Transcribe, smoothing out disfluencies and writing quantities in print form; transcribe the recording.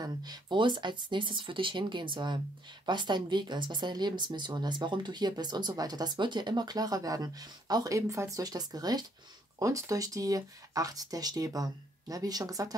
Wo es als nächstes für dich hingehen soll, was dein Weg ist, was deine Lebensmission ist, warum du hier bist und so weiter. Das wird dir immer klarer werden, auch ebenfalls durch das Gericht und durch die Acht der Stäbe. Ne, wie ich schon gesagt habe,